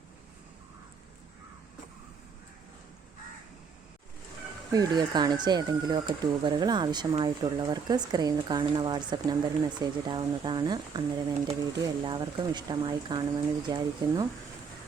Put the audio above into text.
Video കാണിച്ച ഏതെങ്കിലുമൊക്കെ ട്യൂബറുകൾ ആവശ്യമായിട്ടുള്ളവർക്ക് സ്ക്രീനിൽ കാണുന്ന വാട്സപ്പ് നമ്പറിൽ മെസ്സേജ് ഇടാവുന്നതാണ്. അന്നേരം എന്റെ വീഡിയോ എല്ലാവർക്കും ഇഷ്ടമായി കാണുമെന്ന് വിചാരിക്കുന്നു.